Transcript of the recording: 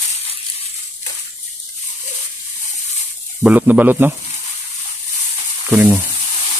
Balot na balot, no? Kunin mo.